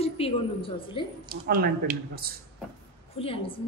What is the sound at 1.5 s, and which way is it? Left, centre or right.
Speech, right.